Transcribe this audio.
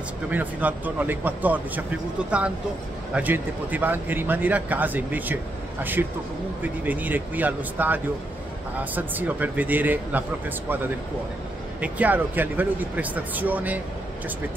Più o meno fino attorno alle 14 ha piovuto tanto, la gente poteva anche rimanere a casa, invece ha scelto comunque di venire qui allo stadio a San Siro per vedere la propria squadra del cuore. È chiaro che a livello di prestazione ci aspettiamo.